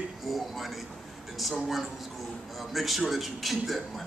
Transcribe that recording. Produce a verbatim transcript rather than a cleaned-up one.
More money than someone who's going to uh, make sure that you keep that money.